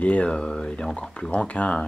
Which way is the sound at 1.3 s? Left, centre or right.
Left.